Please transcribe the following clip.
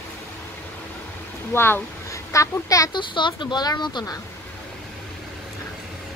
Wow, কাপড়টা এত soft বলার মতো না।